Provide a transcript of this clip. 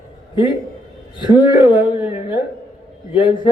ही शूर भावनेनं ज्यांचा.